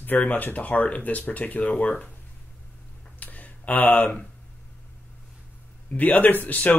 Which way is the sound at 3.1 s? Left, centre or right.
Left.